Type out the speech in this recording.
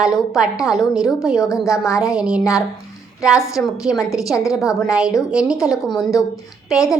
పట్టాలు నిరుపయోగంగా మారాయని అన్నారు. రాష్ట్ర ముఖ్యమంత్రి చంద్రబాబు నాయుడు ఎన్నికలకు ముందు పేదల